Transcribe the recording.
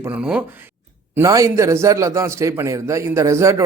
பண்ணணும். நான் இந்த ரெசார்ட்டில் தான் ஸ்டே பண்ணியிருந்தேன். இந்த ரெசார்ட்டோட